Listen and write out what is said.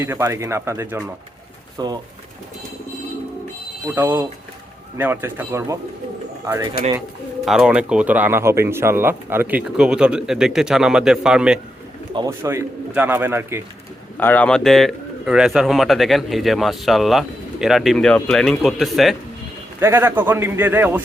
দিতে পারি কিনা আপনাদের জন্য। সো ওটাও নেওয়ার চেষ্টা করব। আর এখানে আরও অনেক কবুতর আনা হবে ইনশাল্লাহ। আর কি কি কবুতর দেখতে চান আমাদের ফার্মে অবশ্যই জানাবেন আর কি। আর আমাদের রেসার হোমাটা দেখেন, এই যে মাশাআল্লাহ, এরা ডিম দেওয়ার প্ল্যানিং করতেছে। দেখা যাক কখন ডিম দিয়ে দেয়। অবশ্যই।